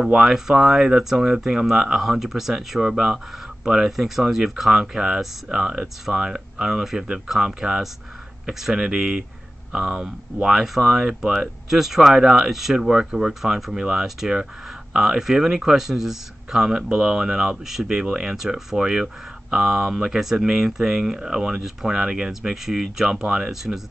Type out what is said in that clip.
Wi-Fi. That's the only other thing I'm not 100% sure about. But I think as long as you have Comcast, it's fine. I don't know if you have to have Comcast, Xfinity, Wi-Fi, but just try it out. It should work. It worked fine for me last year. If you have any questions, just comment below, and then I should be able to answer it for you. Like I said, main thing I want to just point out again is make sure you jump on it as soon as the